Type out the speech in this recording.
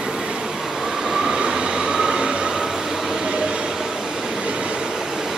(no speech)